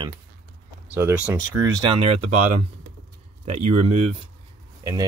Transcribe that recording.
So there's some screws down there at the bottom that you remove, and then